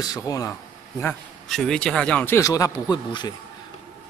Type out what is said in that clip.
时候呢，你看水位就下降了，这个时候它不会补水。